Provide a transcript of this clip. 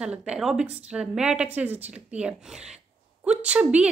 लगता है, aerobics, mat exercise अच्छी लगती है, कुछ भी।